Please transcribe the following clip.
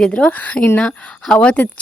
ಇದ್ರು. ಇನ್ನು ಅವತ್ತು.